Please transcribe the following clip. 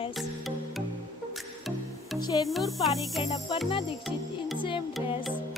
Shernoor Parekh and Aparna Dixit in same dress.